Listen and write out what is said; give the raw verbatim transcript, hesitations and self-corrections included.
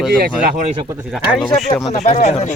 প্রয়োজন হয় তাহলে অবশ্যই আমাদের সাথে সরাসরি।